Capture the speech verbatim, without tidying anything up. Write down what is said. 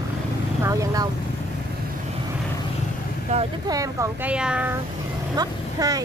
Màu vàng đồng. Rồi tiếp theo em còn cây uh, Note hai.